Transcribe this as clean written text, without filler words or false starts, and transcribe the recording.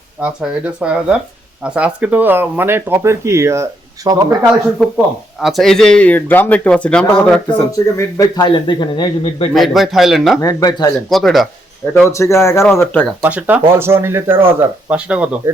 আচ্ছা, এটা 6000। আচ্ছা, আজকে তো মানে টপের কি সব টপের কালেকশন খুব কম। আচ্ছা, এই যে ড্রাম দেখতে পাচ্ছি, ড্রামটা কত রাখতেছেন? হচ্ছে মেড বাই থাইল্যান্ড, দেখেন এই যে made by made by Thailand না? Made by Thailand. কত এটা? এটা হচ্ছে গিয়ে 11,000 টাকা। পাশেরটা? ফল সহ নিলে 13,000। পাশেরটা কত?